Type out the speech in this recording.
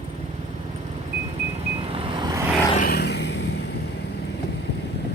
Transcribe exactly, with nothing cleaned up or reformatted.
(no speech)